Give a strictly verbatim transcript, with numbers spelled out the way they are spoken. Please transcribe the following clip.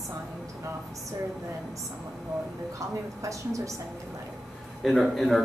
Assigned an officer, then someone will either call me with questions or send me a letter. And our, and our